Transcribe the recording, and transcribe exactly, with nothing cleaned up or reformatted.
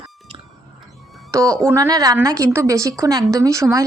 তো উনানে রান্না কিন্তু বেশিক্ষণ একদমই সময়।